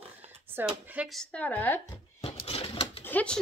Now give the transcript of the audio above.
So picked that up.